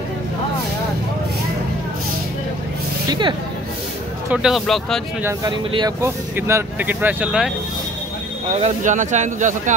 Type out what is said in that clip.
ठीक है, छोटा सा ब्लॉग था जिसमें जानकारी मिली आपको कितना टिकट प्राइस चल रहा है। और अगर आप जाना चाहें तो जा सकते हैं।